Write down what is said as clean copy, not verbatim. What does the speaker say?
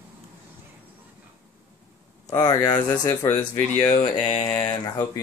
Alright guys, that's it for this video, and I hope you